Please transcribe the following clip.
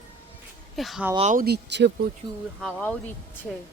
হাওয়াও দিচ্ছে, প্রচুর হাওয়াও দিচ্ছে।